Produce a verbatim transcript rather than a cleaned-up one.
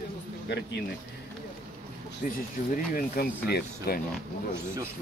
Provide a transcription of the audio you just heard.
Картины. Тысячу гривен комплект, Таня. Да, Все.